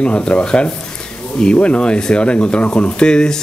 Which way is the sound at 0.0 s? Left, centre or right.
Left.